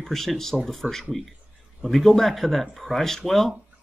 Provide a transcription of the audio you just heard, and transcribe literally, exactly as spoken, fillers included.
percent sold the first week. Let me go back to that priced well.